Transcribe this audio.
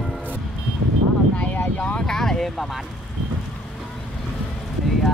Hôm nay gió khá là êm và mạnh. Thì